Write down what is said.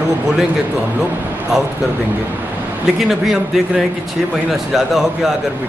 वो बोलेंगे तो हम लोग आहूत कर देंगे। लेकिन अभी हम देख रहे हैं कि 6 महीना से ज़्यादा हो गया, अगर।